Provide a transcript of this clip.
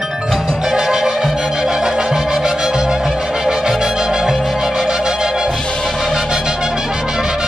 (no speech)